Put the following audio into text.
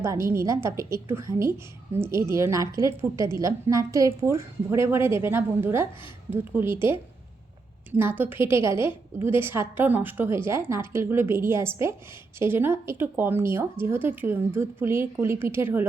বানিয়ে নিলাম। তারপরে একটুখানি দিলাম নারকেলের পুরটা দিলাম। নারকেলের পুর ভরে ভরে দেবে না বন্ধুরা দুধ পুলিতে, না তো ফেটে গেলে দুধের স্বাদটাও নষ্ট হয়ে যায়, নারকেলগুলো বেরিয়ে আসবে, সেই জন্য একটু কম নিও। যেহেতু দুধ পুলির কুলি পিঠের হলো।